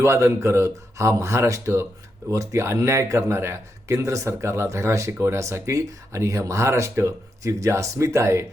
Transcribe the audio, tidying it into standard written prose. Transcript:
अभिवादन करत हा महाराष्ट्र वरती अन्याय करणाऱ्या केंद्र सरकारला धडा शिकवण्यासाठी आणि ह्या महाराष्ट्रची जी अस्मिता आहे.